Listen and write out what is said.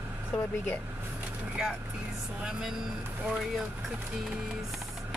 So what did we get? We got these lemon Oreo cookies.